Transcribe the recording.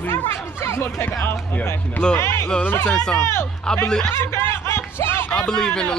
You want to take it off? Okay. Look, let me tell you something. I believe in the